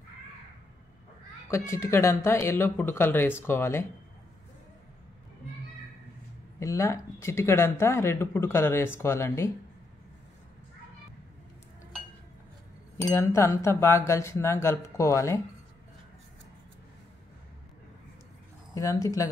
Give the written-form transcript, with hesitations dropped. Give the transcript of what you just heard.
ఒక చిటికెడంతా yellow food colour వేసుకోవాలి. ఇలా చిటికెడంతా red food colour వేసుకోవాలండి. ఇదంతా అంతా బాగా కలిసిందా కలుపుకోవాలి. ఇదంతా ఇట్లా.